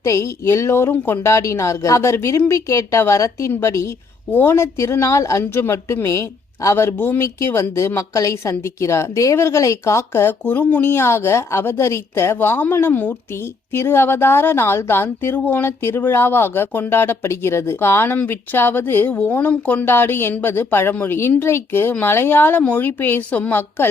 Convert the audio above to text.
எல்லோரும் கொண்டாடினார்கள். அவர் விரும்பி கேட்ட வரத்தின்படி ஓண திருநாள் அன்று மட்டுமே அவர் பூமிக்கு வந்து மக்களை சந்திக்கிறார். தேவர்களை காக்க குருமுனியாக அவதரித்த வாமனமூர்த்தி திரு அவதார நாள்தான் திருவோண திருவிழாவாக கொண்டாடப்படுகிறது. காணம் விற்றாவது ஓணம் கொண்டாடு என்பது பழமொழி. இன்றைக்கு மலையாள மொழி பேசும் மக்கள்